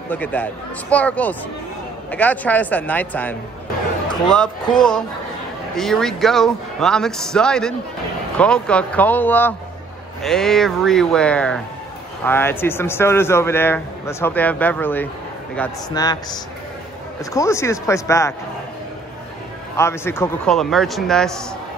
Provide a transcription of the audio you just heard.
Look at that. Sparkles. I gotta try this at nighttime. Club Cool. Here we go. I'm excited. Coca-Cola everywhere. All right, I see some sodas over there. Let's hope they have Beverly. They got snacks. It's cool to see this place back. Obviously, Coca-Cola merchandise.